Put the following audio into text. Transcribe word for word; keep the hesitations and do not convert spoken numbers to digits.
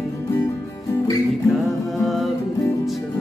कोही कहाँ भेटिन्छ।